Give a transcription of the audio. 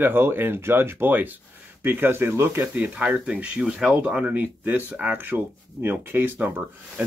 Idaho and Judge Boyce, because they look at the entire thing. She was held underneath this actual, case number. And